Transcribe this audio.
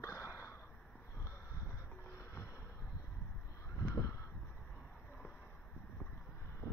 (no speech)